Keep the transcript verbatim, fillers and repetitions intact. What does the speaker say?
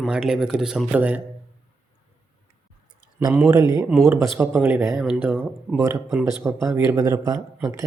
ಮಾಡಲೇಬೇಕು, ಇದು ಸಂಪ್ರದಾಯ. ನಮ್ಮೂರಲ್ಲಿ ಮೂರು ಬಸವಪ್ಪಗಳಿವೆ. ಒಂದು ಬೋರಪ್ಪನ ಬಸವಪ್ಪ, ವೀರಭದ್ರಪ್ಪ ಮತ್ತು.